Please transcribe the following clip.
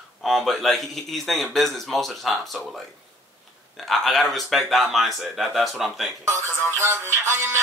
But like he's thinking business most of the time. So like, I gotta respect that mindset. That's what I'm thinking.